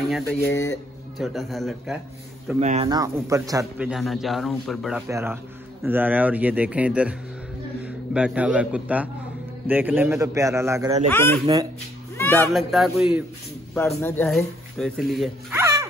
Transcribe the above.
तो ये छोटा सा लड़का है। तो मैं ना ऊपर छत पे जाना चाह रहा हूँ, ऊपर बड़ा प्यारा नज़ारा है। और ये देखें इधर बैठा हुआ है कुत्ता, देखने में तो प्यारा लग रहा है लेकिन इसमें डर लगता है कोई पड़ ना जाए, तो इसलिए।